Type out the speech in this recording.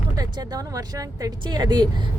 Touch చేద్దామని వర్షానికి తడిచి అది.